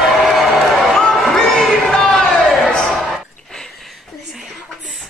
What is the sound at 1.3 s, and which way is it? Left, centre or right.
Crowd, centre.